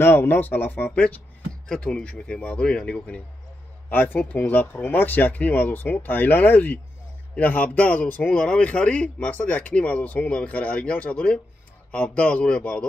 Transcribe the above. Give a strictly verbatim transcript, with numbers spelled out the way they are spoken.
Нав нав, салафанпеч, худтон гӯш мекунед, бародаро. Ина нигоҳ кунед, iPhone понздаҳ Pro Max як ним ҳазор сомон, Таиланд ази. Ина ҳабдаҳ ҳазор сомон дара мехарӣ, мақсад як ним ҳазор сомон да мехарӣ, оригиналша дорем, ҳабдаҳ ҳазор, бародар.